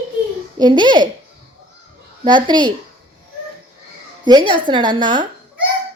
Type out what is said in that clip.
ఏంటి రాత్రి ఏం చేస్తున్నాడు అన్న?